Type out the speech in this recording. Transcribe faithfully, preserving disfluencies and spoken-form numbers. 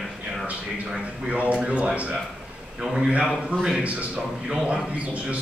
In our state, and I think we all realize that. You know, when you have a permitting system, you don't want people just